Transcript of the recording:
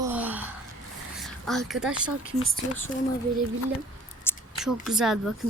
Arkadaşlar, kim istiyorsa ona verebilirim. Çok güzel bakın.